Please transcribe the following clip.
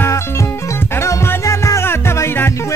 Ero monyene agateba irani.